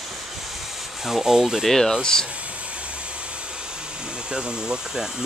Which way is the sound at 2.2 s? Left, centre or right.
Right.